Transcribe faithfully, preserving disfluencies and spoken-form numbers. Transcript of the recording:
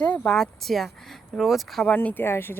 বাচ্চা রোজ খাবার নিতে আসে।